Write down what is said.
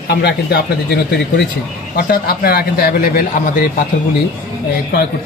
আমরা কিন্তু আপনাদের জন্য তৈরি করেছি। অর্থাৎ আপনারা কিন্তু অ্যাভেলেবেল আমাদের এই পাথরগুলি ক্রয় করতে।